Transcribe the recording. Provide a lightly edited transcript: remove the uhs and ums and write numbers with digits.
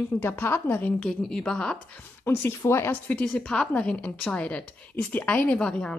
Der Partnerin gegenüber hat und sich vorerst für diese Partnerin entscheidet, ist die eine Variante.